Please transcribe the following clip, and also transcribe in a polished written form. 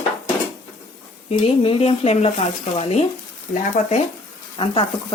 ఇది మీడియం ఫ్లేమ్లో కాల్చుకోవాలి, లేకపోతే అంత అతుకు.